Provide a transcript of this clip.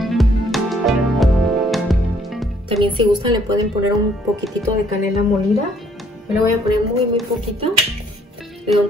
También si gustan le pueden poner un poquitito de canela molida. Yo le voy a poner muy muy poquita. Le da un